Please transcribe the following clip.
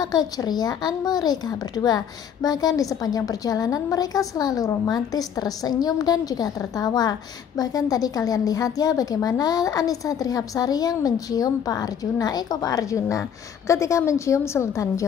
Keceriaan mereka berdua. Bahkan di sepanjang perjalanan mereka selalu romantis, tersenyum dan juga tertawa. Bahkan tadi kalian lihat ya bagaimana Annisa Trihapsari yang mencium Pak Arjuna, kok Pak Arjuna, ketika mencium Sultan.